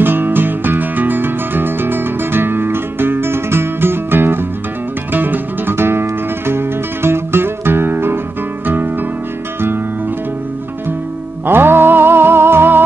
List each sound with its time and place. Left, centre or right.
0.0 s music: right
11.4 s music: right